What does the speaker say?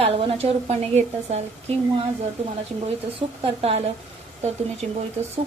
कालवणाच्या रूपाने घेत असाल किंवा जर तुम्हाला चिंबोरीचं सूप करता आलं तर तुम्ही चिंबोरीचं सूप.